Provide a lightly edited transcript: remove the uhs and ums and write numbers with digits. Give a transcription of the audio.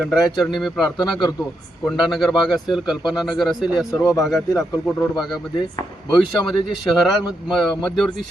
गणरायाचरणी मी प्रार्थना करतो, कोंडानगर भाग असेल, कल्पनानगर असेल, या सर्व भागातील अक्कलकोट रोड भागामध्ये भविष्यामध्ये जे मध्यवर्ती.